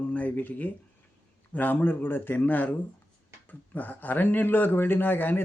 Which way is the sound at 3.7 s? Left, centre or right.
Left.